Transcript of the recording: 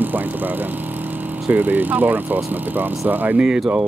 Complaint about him to the law enforcement department. So I need all